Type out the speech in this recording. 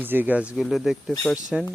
যে গাছগুলো দেখতে পাচ্ছেন,